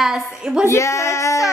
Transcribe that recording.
It was Yes.